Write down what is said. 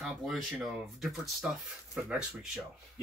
Compilation of different stuff for the next week's show.